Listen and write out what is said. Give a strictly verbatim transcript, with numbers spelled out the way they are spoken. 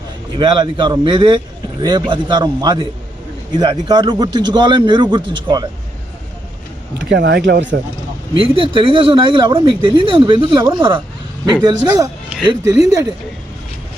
ఈవేళ అధికారం మీదే, రేపు అధికారం మాదే. ఇది అధికారులు గుర్తించుకోవాలి, మీరు గుర్తించుకోవాలి. ఇంతకీ ఆ నాయకులు ఎవరు సార్? మీకు తె- తెలుగుదేశం నాయకులు ఎవరో మీకు తెలియదే ఉంది. ఎందుకు ఎవరున్నారా మీకు తెలుసు కదా, ఏంటి తెలియంది ఏంటి?